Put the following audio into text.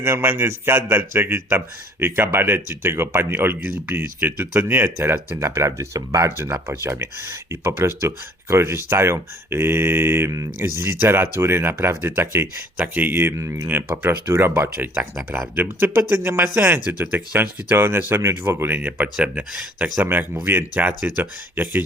Normalnie skandal, czy jakieś tam kabarety tego pani Olgi Lipińskiej. To nie, teraz to naprawdę są bardzo na poziomie i po prostu korzystają z literatury naprawdę takiej po prostu roboczej tak naprawdę. Bo to potem nie ma sensu, to te książki to one są już w ogóle niepotrzebne. Tak samo jak mówiłem, teatry to jakieś